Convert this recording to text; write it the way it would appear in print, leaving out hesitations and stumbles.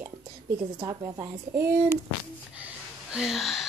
Because I talk real fast and.